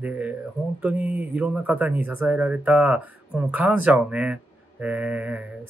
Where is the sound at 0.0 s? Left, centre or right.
Centre.